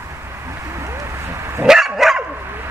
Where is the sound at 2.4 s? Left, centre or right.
Right.